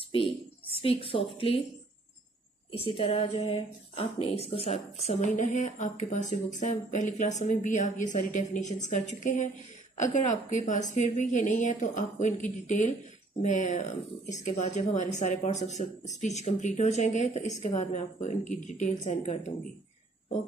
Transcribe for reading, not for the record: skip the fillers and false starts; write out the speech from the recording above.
Speak, speak softly. इसी तरह जो है आपने इसको साथ समझना है। आपके पास ये बुक्स हैं, पहली क्लासों में भी आप ये सारी डेफिनेशंस कर चुके हैं। अगर आपके पास फिर भी ये नहीं है तो आपको इनकी डिटेल मैं इसके बाद जब हमारे सारे parts of speech complete हो जाएंगे तो इसके बाद मैं आपको इनकी डिटेल सेंड कर दूंगी।